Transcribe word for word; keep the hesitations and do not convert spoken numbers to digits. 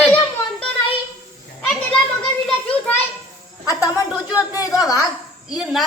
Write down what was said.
માનતો નહીં. એ પેલા મગજ એટલે શું થાય? આ તમને ઠોચ્યો જ નહીં તો વાઘ એ ના.